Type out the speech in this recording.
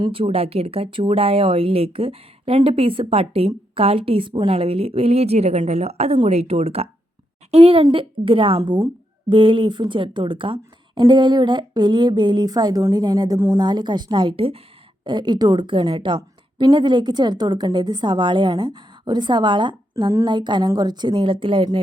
ചൂടാക്കിയെടുക്കുക. ചൂടായ ഓയിലിലേക്ക് 2 piece പട്ടയും 1/4 teaspoon അളവിൽ വലിയ ജീരകം ഉണ്ടല്ലോ അതും കൂടെ ഇട്ട് കൊടുക്കുക. ഇനി 2 ഗ്രാമ്പുവും ബേ ലീഫും ചേർത്ത് കൊടുക്കാം. എന്റെ കയ്യിലിവിടെ വലിയ ബേ ലീഫ് ആയതുകൊണ്ട് ഞാനത് 3-4 കഷ്ണമായിട്ട് ഇട്ട് കൊടുക്കുകയാണ് കേട്ടോ. പിന്നെ ഇതിലേക്ക് ചേർത്ത് കൊടുക്കേണ്ടത് സവാളയാണ്. ഒരു സവാള നന്നായി കനം കുറച്ച് നീളത്തിലരിഞ്ഞ്.